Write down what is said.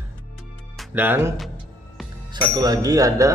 Dan satu lagi ada